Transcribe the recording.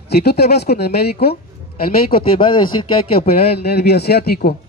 Si tú te vas con el médico, el médico te va a decir que hay que operar el nervio ciático.